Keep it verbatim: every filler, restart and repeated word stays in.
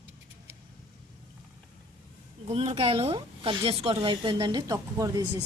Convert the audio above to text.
గుమ్మడికాయలు కట్ చేసుకోవటం అయిపోయిందండి. తొక్కు కూడా తీసేసి.